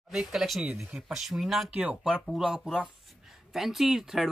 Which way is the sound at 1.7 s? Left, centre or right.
Right.